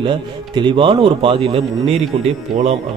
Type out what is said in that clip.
தெளிவான ஒரு பாதையில முன்னேறி கொண்டே போகலாம்.